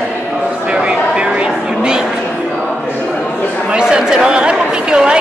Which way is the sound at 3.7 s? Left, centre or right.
Centre.